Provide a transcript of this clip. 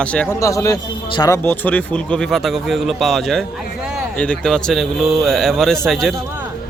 আসে। এখন তো আসলে সারা বছরই ফুলকপি, পাতাকপি এগুলো পাওয়া যায়। এই দেখতে পাচ্ছেন এগুলো এভারেজ সাইজের।